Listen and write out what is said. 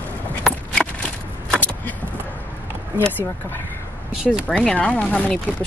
Ya se iba a acabar. She's bringing, I don't know how many people.